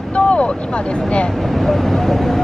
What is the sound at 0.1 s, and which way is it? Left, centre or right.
Boat, left.